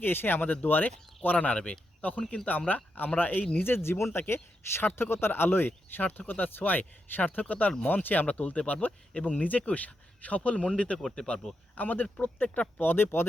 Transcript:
এসে আমাদের দুয়ারে কড়া নাড়বে। তখন কিন্তু আমরা আমরা এই নিজের জীবনটাকে সার্থকতার আলোয়, সার্থকতার ছোঁয়ায়, সার্থকতার মঞ্চে আমরা তুলতে পারবো এবং নিজেকেও সফল মণ্ডিত করতে পারবো। আমাদের প্রত্যেকটা পদে পদে।